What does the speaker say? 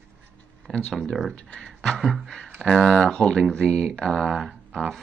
and some dirt, holding the